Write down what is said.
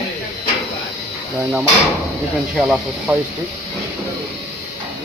ধরেন আমার ডিফারেন্সিয়াল আছে 6 স্টিক।